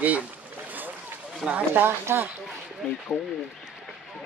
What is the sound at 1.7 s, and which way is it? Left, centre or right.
Speech, right.